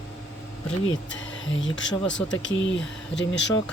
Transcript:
Привіт! Якщо у вас отакий ремішок,